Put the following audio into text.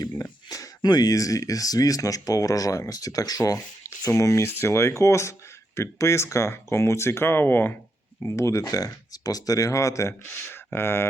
Ну і, звісно ж, по врожайності. Так що в цьому місці лайкос, підписка, кому цікаво, будете спостерігати.